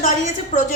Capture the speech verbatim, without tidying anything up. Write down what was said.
দাঁড়িয়েছে প্রজেক্ট।